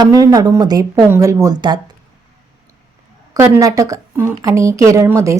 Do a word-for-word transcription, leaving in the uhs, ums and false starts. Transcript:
तामिळनाडूमध्ये पोंगल बोलतात. कर्नाटक आणि केरळमध्ये.